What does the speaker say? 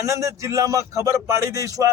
આણંદ જિલ્લામાં ખબર પાડી દઈશું.